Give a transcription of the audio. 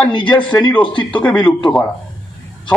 নিজের শ্রেণীর অস্তিত্বকে বিলুপ্ত করা।